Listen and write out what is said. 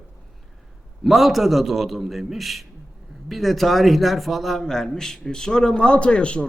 Malta'da doğdum demiş. Bir de tarihler falan vermiş. Sonra Malta'ya.